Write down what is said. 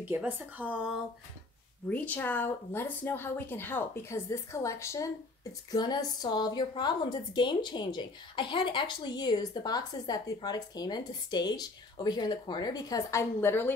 Give us a call, reach out, let us know how we can help, because this collection, it's gonna solve your problems. It's game changing. I had to actually use the boxes that the products came in to stage over here in the corner because I literally